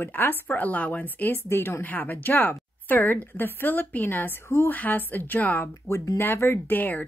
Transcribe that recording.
Would ask for allowance is they don't have a job. Third, the Filipinas who has a job would never dare.